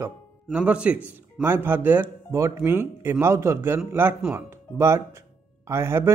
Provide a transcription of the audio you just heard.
Number 6. My father bought me a mouth organ last month, but I haven't.